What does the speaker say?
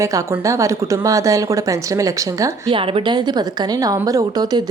కాకుండా వారి కుటుంబ ఆదాయాలను కూడా పెంచడమే లక్ష్యంగా ఈ ఆడబిడ్డ నిధి పథకాన్ని నవంబర్ 1వ తేదీ.